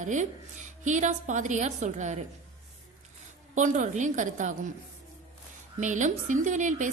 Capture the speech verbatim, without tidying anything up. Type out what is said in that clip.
Heras பாதிரியார் சொல்றாரு போன்றவர்களின் கருத்தாகும். மேலும் சிந்துவெளியில்.